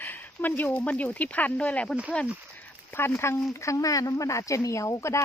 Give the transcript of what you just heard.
มันอยู่ที่พันธุ์ด้วยแหละเพื่อนๆ พันธุ์ทางข้างหน้านั้นมันอาจจะเหนียวก็ได้